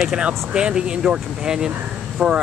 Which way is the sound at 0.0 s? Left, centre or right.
Centre.